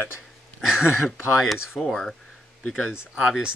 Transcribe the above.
Pi is 4, because obviously.